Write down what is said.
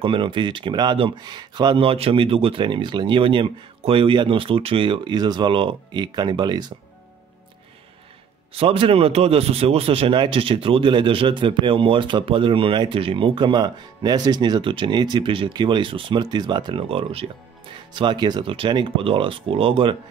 Prekomernom fizičkim radom, hladnoćom i dugotrajnim izgladnjivanjem, koje je u jednom slučaju izazvalo i kanibalizam. S obzirom na to da su se ustaše najčešće trudile da žrtve pre umorstva podvrgnu najtežim mukama, nesrećni zatočenici priželjkivali su smrt iz vatrenog oružja. Svaki je zatočenik po dolasku u logor